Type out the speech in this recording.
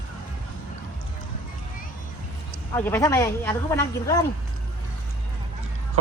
เอาอย่าไปทางไหนอันนี้ก็มานั่งกินกัน